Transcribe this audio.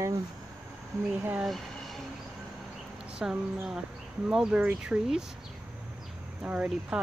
And we have some mulberry trees already.